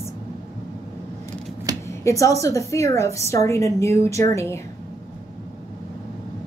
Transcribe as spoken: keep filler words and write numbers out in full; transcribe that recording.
It's also the fear of starting a new journey.